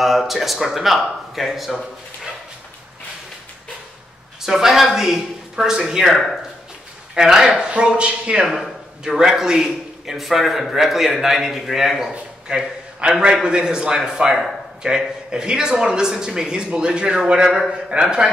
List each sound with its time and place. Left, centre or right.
0.0 s a man's voice: centre
4.4 s a man's voice: centre
8.5 s a man's voice: centre
12.1 s a man's voice: centre